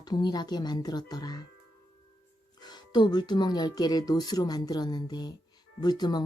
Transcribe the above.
동일하게 만들었더라. 또 물두멍 10개를 놋으로 만들었는데 물두멍.